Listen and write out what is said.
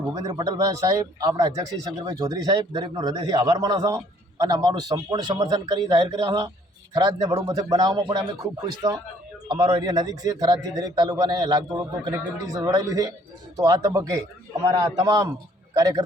ભૂપેન્દ્ર પટેલભાઈ સાહેબ, આપણા અધ્યક્ષ શ્રી શંકરભાઈ ચૌધરી સાહેબ, દરેકનો હૃદયથી આભાર માનો છો અને અમારું સંપૂર્ણ સમર્થન કરી જાહેર કર્યા હતા. થરાદને વડું મથક બનાવવામાં પણ અમે ખૂબ ખુશ હતા. અમારો એરિયા નજીક છે, થરાદથી દરેક તાલુકાને લાગતો ઓળખતો કનેક્ટિવિટી જોડાયેલી છે. તો આ તબક્કે અમારા તમામ કાર્યકર્તા.